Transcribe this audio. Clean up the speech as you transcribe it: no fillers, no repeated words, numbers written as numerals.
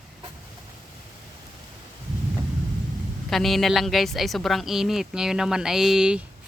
Kanina lang guys ay sobrang init. Ngayon naman ay